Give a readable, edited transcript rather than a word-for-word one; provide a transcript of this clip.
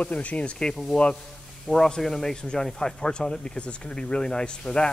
What the machine is capable of. We're also gonna make some Johnny 5 parts on it because it's gonna be really nice for that.